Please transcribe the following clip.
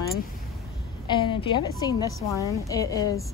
And if you haven't seen this one, it is